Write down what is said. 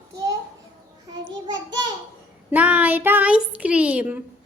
না, এটা আইসক্রিম।